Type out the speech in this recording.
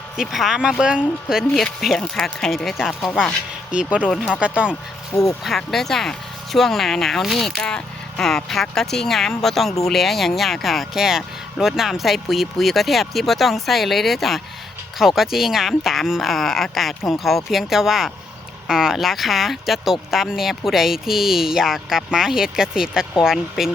สิพามาเบิ่งเพิ่นเฮ็ดแปลงผักให้เด้อจ้า เพราะว่าอีกบ่โดนเฮาก็ต้องปลูกผักเด้อจ้า ช่วงหน้าหนาวนี่ก็ผักก็สิงาม บ่ต้องดูแลหยังยากค่ะ แค่รดน้ำใส่ปุ๋ย ปุ๋ยก็แทบที่บ่ต้องใส่เลยเด้อจ้า เขาก็สิงามตามอากาศของเขา เพียงแต่ว่าราคาจะตกต่ำแหน่ ผู้ใดที่อยากกลับมาเฮ็ดเกษตรกรเป็น